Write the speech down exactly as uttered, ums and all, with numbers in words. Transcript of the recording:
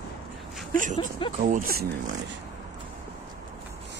Че там, кого ты снимаешь?